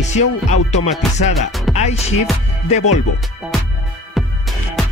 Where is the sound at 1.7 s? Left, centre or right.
Centre.